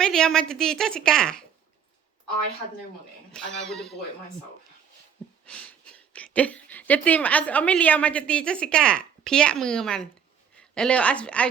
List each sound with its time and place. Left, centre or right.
0.0 s a woman's voice: centre
3.3 s a woman's voice: centre
5.5 s speech: centre